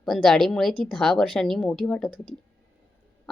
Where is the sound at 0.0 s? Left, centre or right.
Centre.